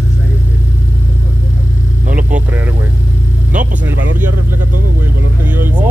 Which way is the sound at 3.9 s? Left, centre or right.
Right.